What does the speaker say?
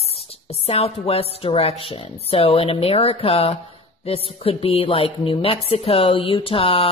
Southwest direction. So in America, this could be like New Mexico, Utah,